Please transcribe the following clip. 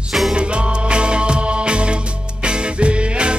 So long. They